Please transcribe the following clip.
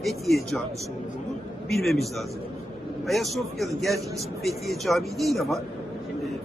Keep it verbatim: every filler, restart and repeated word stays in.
Fethiye Camisi olduğunu bilmemiz lazım. Ayasofya'nın gerçek ismi Fethiye Camii değil ama e,